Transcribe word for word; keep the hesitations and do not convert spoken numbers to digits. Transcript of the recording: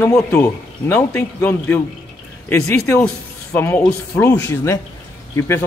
No motor. Não tem. Eu, eu, existem os famosos flushes, né? Que o pessoal